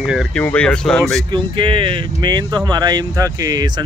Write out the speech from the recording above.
Here. क्यों भाई अरसलान भाई? क्योंकि मेन तो हमारा एम था कि।